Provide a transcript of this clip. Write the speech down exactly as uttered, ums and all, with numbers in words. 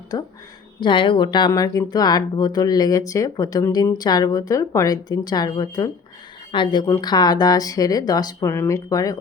তো যাই হোক, ওটা আমার কিন্তু আট বোতল লেগেছে। প্রথম দিন চার বোতল, পরের দিন চার বোতল। আর দেখুন, খাওয়া দাওয়া সেরে দশ পনেরো মিনিট পরে।